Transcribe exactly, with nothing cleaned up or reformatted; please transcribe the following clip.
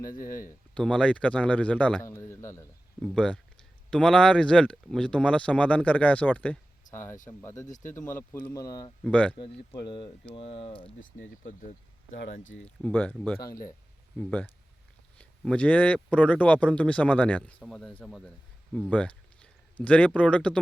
हे आहे. तुम्हाला इतका चांगला रिझल्ट आला. चांगला रिझल्ट आलेला आहे. बरं, तुम्हाला हा रिझल्ट म्हणजे तुम्हाला समाधानकारक आहे असं वाटतंय? हा आहे शंभर. आता दिसते तुम्हाला फुल म्हणा बर किंवा त्याची फळं किंवा दिसण्याची पद्धत झाडांची बर बर चांगली आहे. बर, म्हणजे प्रोडक्ट वापरून तुम्ही समाधानी आहात? समाधान आहे, समाधान आहे. बर, जर हे प्रोडक्ट.